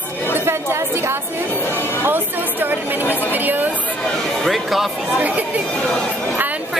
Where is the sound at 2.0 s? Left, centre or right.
Right.